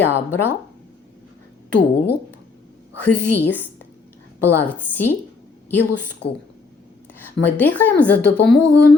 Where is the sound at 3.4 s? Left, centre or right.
Centre.